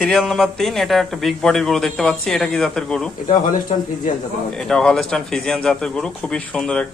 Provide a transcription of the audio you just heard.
Serial number 3, এটা একটা big বডির গরু দেখতে পাচ্ছি। এটা কি জাতের গরু? এটা হলস্টাইন ফ্রিজিয়ান জাতের। এটা হলস্টাইন ফ্রিজিয়ান জাতের গরু, খুবই সুন্দর।